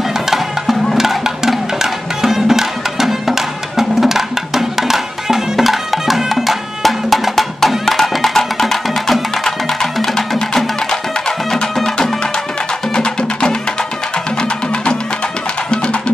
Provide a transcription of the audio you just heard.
(no speech)